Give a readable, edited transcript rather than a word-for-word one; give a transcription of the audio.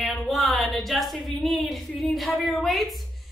And 1. Adjust if you need. If you need heavier weights,